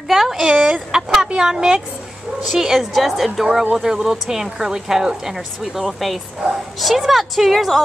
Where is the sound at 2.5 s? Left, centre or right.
Centre.